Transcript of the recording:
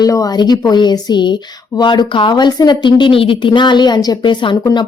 అరిగిపోయేసి వాడు కావలసిన తిండిని ఇది తినాలి అని చెప్పేసి అనుకున్న.